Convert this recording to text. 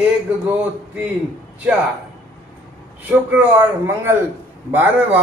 1 2 3 4। शुक्र और मंगल 12।